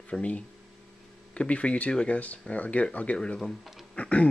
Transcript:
For me. Could be for you too, I guess. I'll get rid of them.